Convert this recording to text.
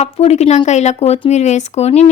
పప్పు ఉడికినాక ఇలా కొత్తిమీర వేసుకొని.